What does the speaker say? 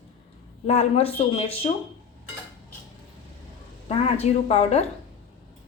લાલ મરચું ઉમેરશું, ધાણા જીરું પાવડર.